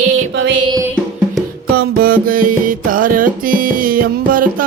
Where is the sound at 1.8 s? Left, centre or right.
Right.